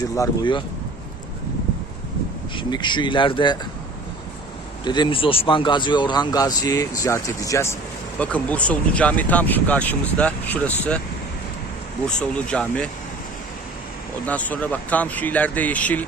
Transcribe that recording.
Yıllar boyu. Şimdi şu ileride dedemiz Osman Gazi ve Orhan Gazi'yi ziyaret edeceğiz. Bakın Bursa Ulu Cami tam şu karşımızda. Şurası Bursa Ulu Cami. Ondan sonra bak tam şu ileride yeşil.